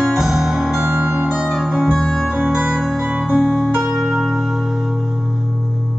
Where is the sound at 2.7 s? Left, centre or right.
Centre.